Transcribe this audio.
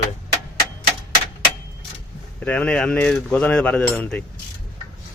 এটা এমনি এমনি গজানে বাড়ে যাবে এমনিতেই।